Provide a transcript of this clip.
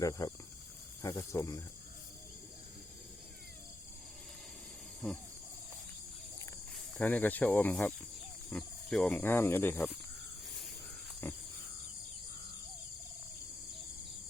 แล้วครับ หากระสมนะครับ ท่านี้ก็เชื่ออมครับ เชื่ออมงามอยู่ดีครับ